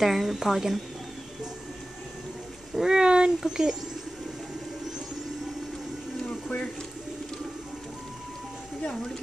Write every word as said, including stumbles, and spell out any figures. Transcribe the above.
There, probably get him. Run, book it. Little queer. Where'd he go? Where'd he go?